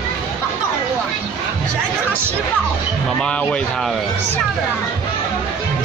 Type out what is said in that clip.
把抱我，想要跟他施暴。妈妈要喂它了。吓的。